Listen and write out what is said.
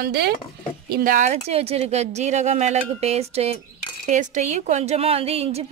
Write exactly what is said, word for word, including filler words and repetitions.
வந்து இந்த அரைச்சி வச்சுருக்க ஜீரகம் மிளகு பேஸ்ட்டு பேஸ்ட்டையும் கொஞ்சமாக வந்து இஞ்சி.